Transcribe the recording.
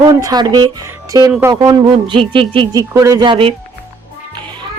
ছাড়বে ট্রেন, কখন ঝিকঝিক ঝিকঝিক করে যাবে।